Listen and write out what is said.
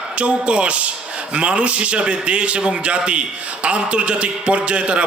চৌকস মানুষ হিসাবে দেশ এবং জাতি আন্তর্জাতিক পর্যায়ে তারা।